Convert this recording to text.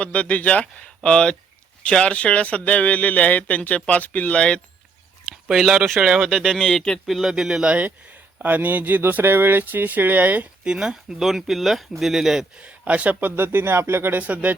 पद्धतीच्या चार शेळ्या सध्या वेलेल्या आहेत, त्यांचे पाच पिल्लं आहेत. पहिला शेळ्या होत्या, त्यांनी एक एक पिल्लं दिलेलं आहे आणि जी दुसऱ्या वेळेची शेळी आहे तिनं दोन पिल्लं दिलेली आहेत. अशा पद्धतीने आपल्याकडे सध्या.